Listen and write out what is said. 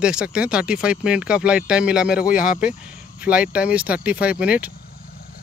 देख सकते हैं 35 मिनट का फ्लाइट टाइम मिला मेरे को यहाँ पे। Flight time is 35 minute.